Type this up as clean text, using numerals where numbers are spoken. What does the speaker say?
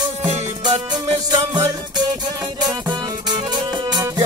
मुसीबत में संभलते ही रहेंगे।